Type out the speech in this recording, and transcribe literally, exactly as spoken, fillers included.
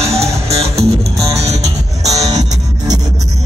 (no speech)